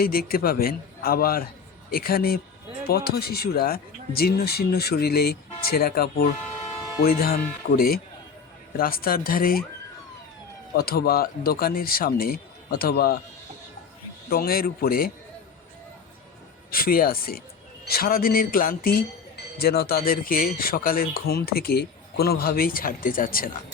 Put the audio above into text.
দেখতে পাবেন আবার এখানে পথ শিশুরা জীর্ণ শীর্ণ শরীরে ছেঁড়া কাপড় পরিধান করে রাস্তার ধারে অথবা দোকানের সামনে অথবা টঙের উপরে শুয়ে আছে। সারাদিনের ক্লান্তি যেন তাদেরকে সকালের ঘুম থেকে কোনোভাবেই ছাড়তে চাচ্ছে না।